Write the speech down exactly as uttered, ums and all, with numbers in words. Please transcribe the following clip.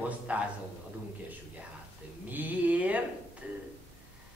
Hemosztázot adunk, és ugye hát miért?